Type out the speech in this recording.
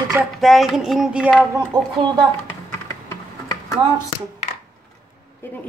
Sıcak Belgin indi yavrum okulda. Ne yapsın? Dedim.